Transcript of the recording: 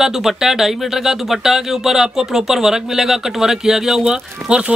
दुपट्टा है 2.5 मीटर का, दुपट्टा के ऊपर आपको प्रॉपर वर्क मिलेगा, कट वर्क किया गया हुआ। और।